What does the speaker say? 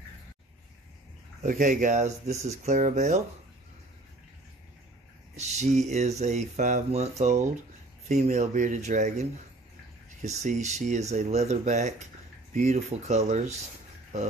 Okay guys, this is Clarabelle. She is a 5-month-old female bearded dragon. You can see she is a leatherback, beautiful colors.